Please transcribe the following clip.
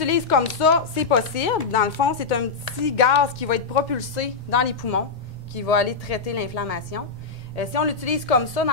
L'utilise comme ça, c'est possible. Dans le fond, c'est un petit gaz qui va être propulsé dans les poumons, qui va aller traiter l'inflammation. Si on l'utilise comme ça,